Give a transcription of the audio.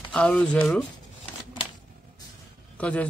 R0, because there's